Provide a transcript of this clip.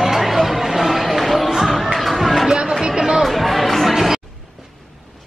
Yeah, I'm gonna beat them up.